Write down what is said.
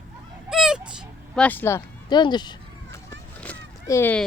3. Başla. Döndür.